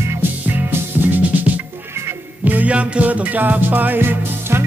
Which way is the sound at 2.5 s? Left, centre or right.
Right.